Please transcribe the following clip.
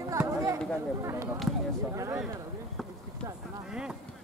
ఇంటికని చెప్పు, నేను చేస్తాను.